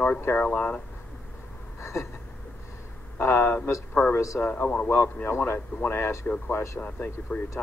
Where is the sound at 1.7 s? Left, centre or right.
Left.